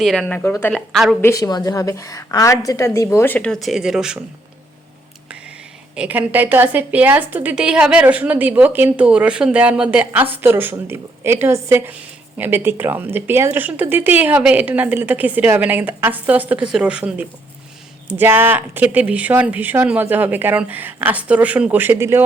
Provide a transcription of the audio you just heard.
দিয়ে রান্না করবো, তাহলে আরও বেশি মজা হবে। আর যেটা দিব সেটা হচ্ছে এই যে রসুন, এখানটায় তো আছে পেঁয়াজ তো দিতেই হবে, রসুনও দিব, কিন্তু রসুন দেওয়ার মধ্যে আস্ত রসুন দিব। এটা হচ্ছে ব্যতিক্রম, যে পেঁয়াজ রসুন তো দিতেই হবে, এটা না দিলে তো খিচুড়ি হবে না, কিন্তু আস্ত আস্ত কিছু রসুন দিব, যা খেতে ভীষণ ভীষণ মজা হবে। কারণ আস্ত রসুন কষে দিলেও।